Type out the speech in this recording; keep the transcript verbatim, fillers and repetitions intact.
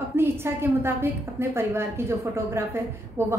अपनी इच्छा के मुताबिक अपने परिवार की जो फोटोग्राफ है वो।